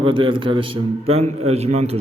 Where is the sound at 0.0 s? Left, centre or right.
Centre.